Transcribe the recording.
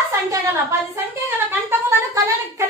సంఖ్య గల 10 సంఖ్య గల కంఠములను.